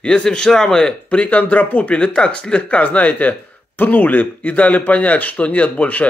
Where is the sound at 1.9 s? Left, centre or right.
Left.